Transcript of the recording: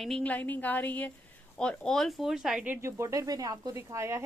Lining आ रही है और all four sided जो बॉर्डर मैंने आपको दिखाया है।